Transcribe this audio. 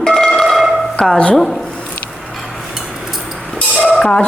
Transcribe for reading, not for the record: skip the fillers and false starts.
కాజు.